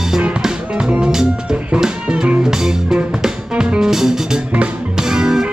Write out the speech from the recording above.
(no speech)